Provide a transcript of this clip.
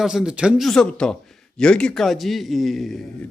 전주서부터 여기까지.